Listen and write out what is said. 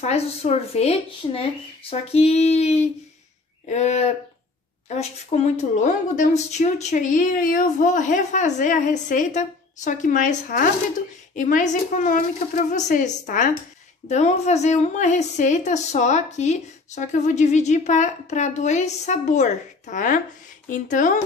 Faz o sorvete, né? Só que eu acho que ficou muito longo, deu uns tilt aí, e eu vou refazer a receita, só que mais rápido e mais econômica para vocês, tá? Então, eu vou fazer uma receita só aqui, só que eu vou dividir para dois sabor, tá? Então,